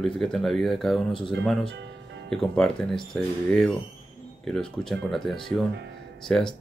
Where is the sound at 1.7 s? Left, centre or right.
Right.